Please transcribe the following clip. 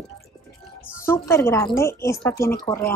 Súper grande. Esta tiene correa.